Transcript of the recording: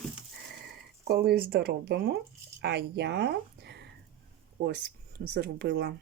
Колись доробимо. А я ось зробила.